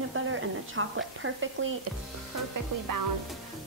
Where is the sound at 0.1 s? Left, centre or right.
Right.